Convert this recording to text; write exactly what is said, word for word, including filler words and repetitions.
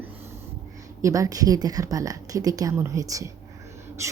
এবার খেয়ে দেখার পালা, খেতে কেমন হয়েছে।